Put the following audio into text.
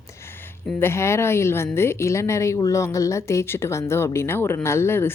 இந்த hair oil வந்து இளநரை உள்ளவங்கெல்லாம் தேய்ச்சிட்டு வந்தோம் அப்படின்னா ஒரு நல்ல